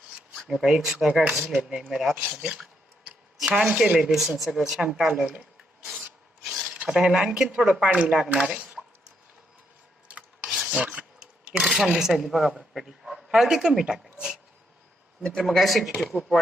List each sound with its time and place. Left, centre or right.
0.3 s speech: centre
5.4 s filing: centre
6.8 s speech: centre
10.1 s rub: centre
11.9 s speech: centre
15.2 s speech: centre